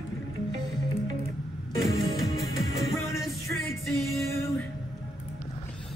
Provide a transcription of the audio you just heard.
Running straight to you.